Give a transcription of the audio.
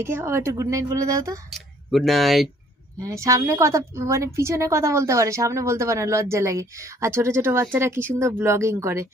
আবার একটু good night বলে দাও তো। Good night. হ্যাঁ, সামনে কথা মানে পিছনে কথা বলতে পারে, সামনে বলতে পারে না, লজ্জা লাগে। আর ছোট ছোট বাচ্চারা কি সুন্দর ব্লগিং করে।